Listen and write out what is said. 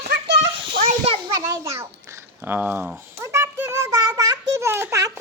থাকে ওই ব্যাগ বানাই দাও। ও। ও তাতি রে দাও, তাতি রে তাতি।